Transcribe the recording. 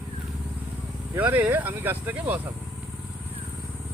এবারে আমি গাছটাকে বসাবো।